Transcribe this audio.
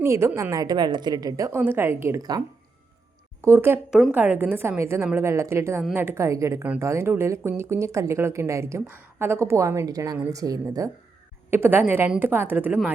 ഇനി ഇതും നന്നായിട്ട് വെള്ളത്തിലിട്ടിട്ട് ഒന്ന് കഴുകിയെടുക്കാം. കൂർക്ക എപ്പോഴും കഴുകുന്ന സമയത്ത് നമ്മൾ വെള്ളത്തിലിട്ട് നന്നായിട്ട് കഴുകിയെടുക്കണം കേട്ടോ. അതിന്റെ ഉള്ളിൽ കുഞ്ഞു കുഞ്ഞു കല്ലുകളൊക്കെ ഉണ്ടായിരിക്കും. അതൊക്കെ പോകാൻ വേണ്ടിയിട്ടാണ് അങ്ങനെ ചെയ്യുന്നത്. ഇപ്പോൾ ഇതാ ഞാൻ രണ്ട് പാത്രത്തിലും.